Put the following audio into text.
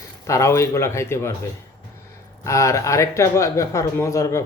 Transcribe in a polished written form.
তারাও এইগুলা খাইতে পারবে। আর আরেকটা ব্যাপার, মজার ব্যাপার।